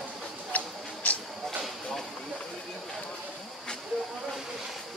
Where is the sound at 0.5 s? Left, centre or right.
Left.